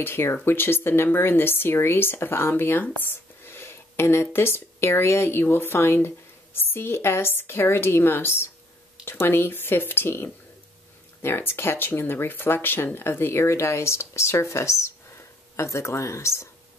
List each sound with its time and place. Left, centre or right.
0.0 s speech: left
2.5 s speech: left